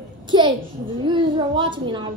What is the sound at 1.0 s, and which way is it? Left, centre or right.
A child's voice, centre.